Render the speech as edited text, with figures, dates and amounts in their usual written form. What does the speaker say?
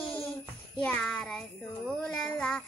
യാ റസൂലല്ലാഹ്.